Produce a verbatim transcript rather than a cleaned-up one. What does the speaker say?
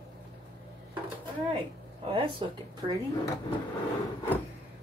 All right. Oh, that's looking pretty.